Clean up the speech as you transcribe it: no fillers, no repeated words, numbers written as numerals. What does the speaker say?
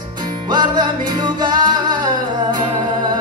Guarda mi lugar.